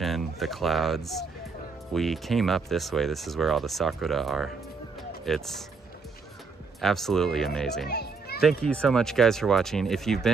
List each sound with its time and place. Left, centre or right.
0.0 s speech: centre
6.8 s speech: centre
7.9 s children playing: left
8.4 s speech: centre